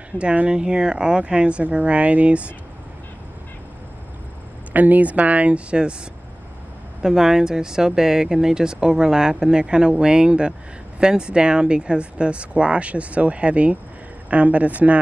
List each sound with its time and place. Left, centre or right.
0.2 s speech: right
4.7 s speech: right
7.0 s speech: centre; by 15.0 s right